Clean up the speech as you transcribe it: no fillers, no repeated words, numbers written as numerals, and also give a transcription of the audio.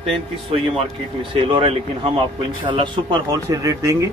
3300 ये मार्केट में सेल हो रहा है, लेकिन हम आपको इंशाल्लाह super wholesale rate देंगे।